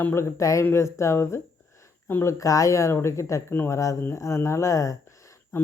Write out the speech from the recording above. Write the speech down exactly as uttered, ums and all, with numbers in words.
நம்மளுக்கு time waste ஆகுது, நம்மளுக்கு காய் உடைக்க டக்குன்னு வராதுங்க. அதனால்.